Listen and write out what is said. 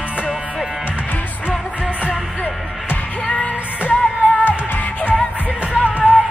So free, you just wanna feel something. Here in the sunlight, yes, it's alright.